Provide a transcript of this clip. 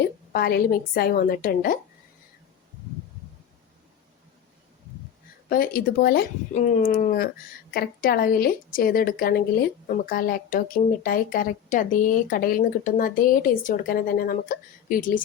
പാലിൽ മിക്സായി വന്നിട്ടുണ്ട്. അപ്പോൾ ഇതുപോലെ കറക്റ്റ് അളവിൽ ചെയ്തെടുക്കുകയാണെങ്കിൽ നമുക്ക് ആ ലാക്ടോക്കിങ് മിഠായി കറക്റ്റ് അതേ കടയിൽ നിന്ന് കിട്ടുന്ന അതേ ടേസ്റ്റ് കൊടുക്കാനെ തന്നെ നമുക്ക് വീട്ടിൽ.